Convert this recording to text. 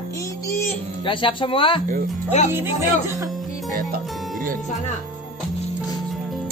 Ini. Sudah siap semua? Yuk. Yuk, Ini meja. Ketok diri. Di sana.